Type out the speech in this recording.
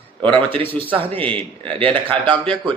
Orang macam ni susah ni. Dia ada khadam dia kot.